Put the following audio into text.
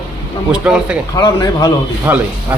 West Bengal থেকে? খারাপ নয়, ভালো। ভালোই।